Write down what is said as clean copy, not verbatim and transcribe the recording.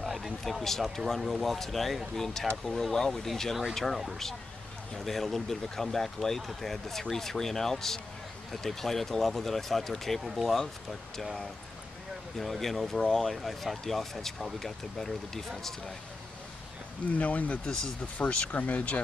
I didn't think we stopped the run real well today. We didn't tackle real well. We didn't generate turnovers. You know, they had a little bit of a comeback late, that they had the 3 3 and outs, that they played at the level that I thought they're capable of. But, you know, again, overall, I thought the offense probably got the better of the defense today. Knowing that this is the first scrimmage